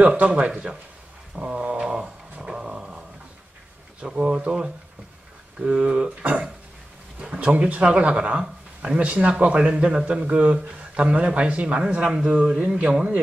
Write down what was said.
없다고 봐야 되죠. 적어도 그 종교 철학을 하거나 아니면 신학과 관련된 어떤 그 담론에 관심이 많은 사람들인 경우는.